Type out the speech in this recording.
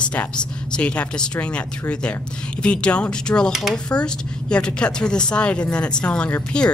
Steps. So you'd have to string that through there. If you don't drill a hole first, you have to cut through the side and then it's no longer pierced.